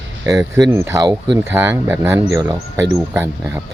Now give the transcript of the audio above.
ขึ้นเถาขึ้นค้างแบบนั้นเดี๋ยวเราไปดูกันนะครับ